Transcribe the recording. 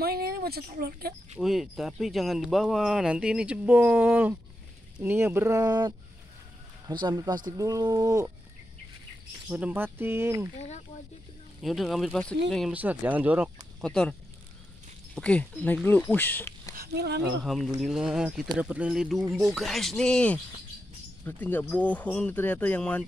Ini buat satu keluarga. Wih, tapi jangan di bawah, nanti ini jebol. Ininya berat. Harus ambil plastik dulu. Buat tempatin. Ya udah ambil plastik yang besar, jangan jorok, kotor. Oke, naik dulu. Ush. Ambil. Alhamdulillah kita dapat lele dumbo guys nih. Berarti nggak bohong nih ternyata yang mancing.